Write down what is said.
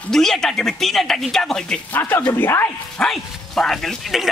दुइटा देबे तीनटा की क्या भइते आता देबी। हाय हाय पागल।